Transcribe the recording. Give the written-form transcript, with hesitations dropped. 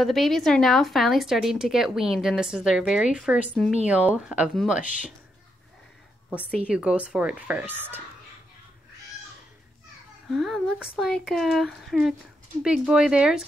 So the babies are now finally starting to get weaned, and this is their very first meal of mush. We'll see who goes for it first. Looks like our big boy there is